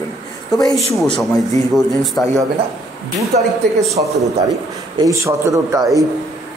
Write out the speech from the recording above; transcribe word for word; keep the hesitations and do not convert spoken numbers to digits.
তবে এই শুভ সময় দীর্ঘদিন স্থায়ী হবে না। দু তারিখ থেকে সতেরো তারিখ, এই সতেরোটা এই।